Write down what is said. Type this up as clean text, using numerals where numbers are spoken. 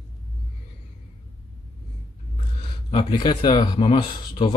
האפליקציה ממש טובה.